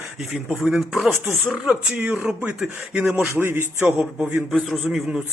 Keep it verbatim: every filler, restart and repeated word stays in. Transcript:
І він повинен просто з реакцією робити, і неможливість цього, бо він би зрозумів, ну.